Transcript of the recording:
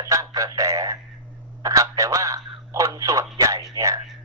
สร้างกระแส นะครับ แต่ว่าคนส่วนใหญ่เนี่ย